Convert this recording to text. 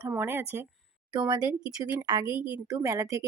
মনে আছে তোমাদের? কিছুদিন আগেই কিন্তু মেলা থেকে।